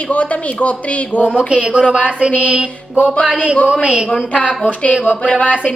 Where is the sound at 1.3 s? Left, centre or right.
Right.